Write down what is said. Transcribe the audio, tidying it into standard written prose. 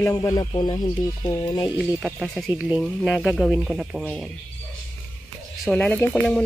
Ilang buwan na po na hindi ko naiilipat pa sa seedling na gagawin ko na po ngayon. So, lalagyan ko lang muna.